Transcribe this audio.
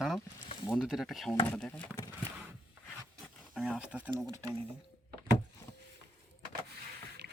দাঁড়াও, বন্ধুদের একটা খেমন মারা দেখাই। আমি আস্তে আস্তে নৌকোটা টেনে দিই।